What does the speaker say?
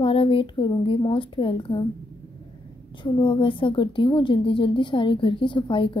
तुम्हारा वेट करूँगी, most welcome. चलो अब ऐसा करती हूँ, जल्दी जल्दी सारे घर की सफाई कर।